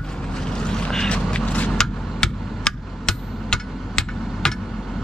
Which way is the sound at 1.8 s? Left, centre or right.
Centre.